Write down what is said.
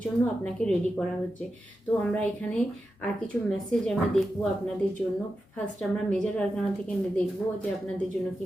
জন্য আপনাকে রেডি করা হচ্ছে। তো আমরা এখানে আর কিছু মেসেজ আমি দেখব আপনাদের জন্য। ফার্স্ট আমরা মেজর আরকানা থেকে দেখব যে আপনাদের জন্য কি।